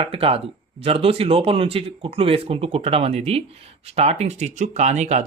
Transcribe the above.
Correct కాదు. జర్దోసి లోపల నుంచి కుట్లు వేసుకుంటూ కుట్టడం అనేది స్టార్టింగ్ స్టిచ్ కానే కాదు.